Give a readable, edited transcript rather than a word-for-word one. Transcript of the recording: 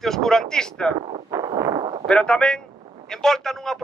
Oscurantista, pero tamén envolta nunha.